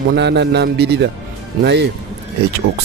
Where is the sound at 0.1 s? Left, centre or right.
Right.